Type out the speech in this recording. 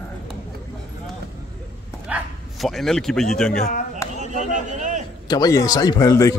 Final की भाई ये जंग है। क्या भाई ऐसा ही फाइनल देखने।